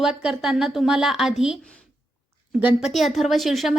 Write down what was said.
सुरुवात करताना तुम्हाला आधी गणपती अथर्व शीर्ष.